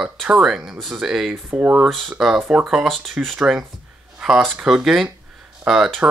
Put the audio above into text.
Turing. This is a 4 cost, 2 strength Haas Codegate.